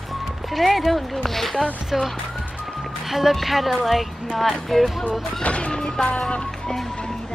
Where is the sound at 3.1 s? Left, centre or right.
Centre.